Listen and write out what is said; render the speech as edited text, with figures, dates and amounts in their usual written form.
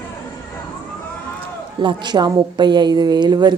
1,35,000 వరకు.